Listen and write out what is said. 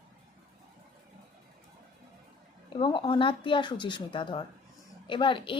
এবং অনাত্মীয়া সুচিস্মিতা ধর। এবার এই